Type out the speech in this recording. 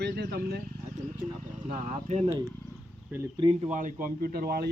છે તમને? ના, હાથે નહીં, પેલી પ્રિન્ટ વાળી, કોમ્પ્યુટર વાળી.